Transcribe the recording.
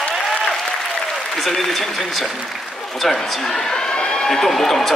其實你哋清唔清醒，我真係唔知，亦都唔好咁執。